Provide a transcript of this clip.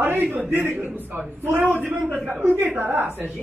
あれ以上に出てくる。それを自分たちが受けたら。